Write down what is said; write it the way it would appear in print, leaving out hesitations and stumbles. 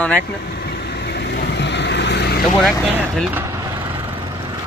નાખ ને, ડબ્બો નાખ તો અહીંયા જલ્દી.